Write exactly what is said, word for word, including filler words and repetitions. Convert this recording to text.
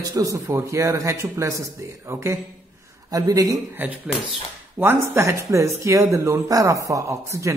H two S O four, here H plus is there. Okay, I'll be taking H plus. Once the H plus, here the lone pair of uh, oxygen.